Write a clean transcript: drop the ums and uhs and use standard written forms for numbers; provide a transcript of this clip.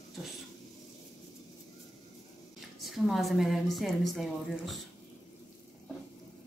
Tuz. Sıvı malzemelerimizi elimizle yoğuruyoruz.